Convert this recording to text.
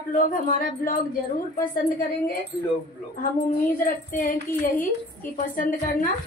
आप लोग हमारा ब्लॉग जरूर पसंद करेंगे। हम उम्मीद रखते हैं कि यही कि पसंद करना।